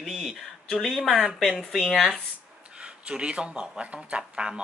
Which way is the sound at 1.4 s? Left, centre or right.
Centre.